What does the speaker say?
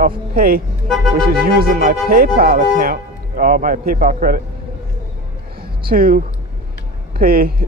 Pay, which is using my PayPal account, my PayPal credit, to pay.